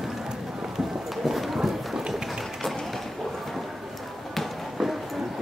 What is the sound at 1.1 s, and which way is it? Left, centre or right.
Clip-clop, centre.